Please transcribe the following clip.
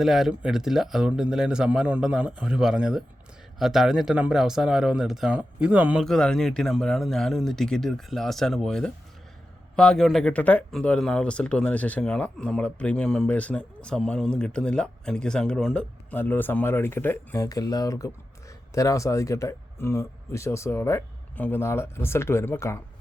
ഇന്നലെ ആരും എടുത്തില്ല. അതുകൊണ്ട് ഇന്നലെ അതിന്റെ സമ്മാനം ഉണ്ടെന്നാണ് അവർ പറഞ്ഞത്. ആ തഴഞ്ഞിട്ട നമ്പർ അവസാനം ആരോ വന്ന് എടുത്തതാണ്. ഇത് നമ്മൾക്ക് തഴഞ്ഞ് കിട്ടിയ നമ്പറാണ്. ഞാനും ഇന്ന് ടിക്കറ്റ് എടുക്കാൻ ലാസ്റ്റാണ് പോയത്. ഭാഗ്യമുണ്ടെങ്കിൽ കിട്ടട്ടെ. എന്തായാലും നാളെ റിസൾട്ട് വന്നതിന് ശേഷം കാണാം. നമ്മളെ പ്രീമിയം മെമ്പേഴ്സിന് സമ്മാനമൊന്നും കിട്ടുന്നില്ല. എനിക്ക് സങ്കടമുണ്ട്. നല്ലൊരു സമ്മാനം അടിക്കട്ടെ, നിങ്ങൾക്ക് എല്ലാവർക്കും തരാൻ സാധിക്കട്ടെ എന്ന് വിശ്വാസത്തോടെ നമുക്ക് നാളെ റിസൾട്ട് വരുമ്പോൾ കാണാം.